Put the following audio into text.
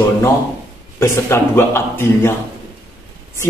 Jono beserta dua abdinya, si